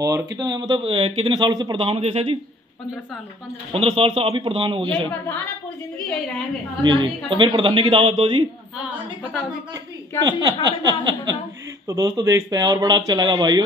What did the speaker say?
और कितने मतलब कितने सालों से प्रधान हो जैसा जी? 15 साल। 15 साल से अभी प्रधान हो जैसे। प्रधान है, पूरी जिंदगी यही रहेंगे। जी जी, तो फिर प्रधान की दावत दो जी। हाँ, बताओ क्या चाहिए खाने में आपको बताओ। तो दोस्तों देखते हैं और बड़ा अच्छा लगा भाइयों।